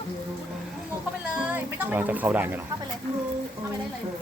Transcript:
งูเข้าไปเลย ไม่ต้อง เราจะเข้าได้ไหมล่ะ เข้าไปเลย เข้าไปได้เลย